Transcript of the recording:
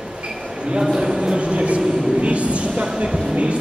Jacek Leśniewski, mistrz taktyki, mistrz.